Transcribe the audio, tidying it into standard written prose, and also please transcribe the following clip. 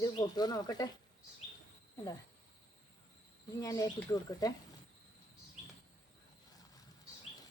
ഇത് പൊട്ടുമോ നോക്കട്ടെ. കണ്ടോ, ഇത് ഞാൻ ലേശം ഇട്ട് കൊടുക്കട്ടെ.